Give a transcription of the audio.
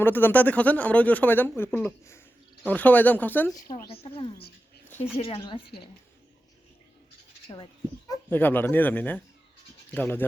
আমরা তো যাম, তাদের খাচ্ছেন, আমরা ওই যে সবাই যাম, ওই পড়লো, আমরা সবাই যাম, খাচ্ছেন। সবাই পারলাম খিচুড়ি রান্না আজকে সবাই। এই গাবলাটা নিয়ে যাবনি না, গাবলা।